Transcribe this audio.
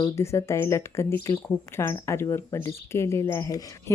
दिसत आहे. लटकन देखील खूप छान आरीवर्कमध्येच केलेले आहेत. हे.